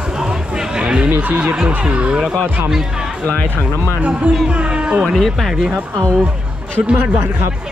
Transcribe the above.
อันนี้มีที่ยึดมือถือแล้วก็ทำลายถังน้ำมัน โอ้อันนี้แปลกดีครับ เอาชุดมาตรวัดครับ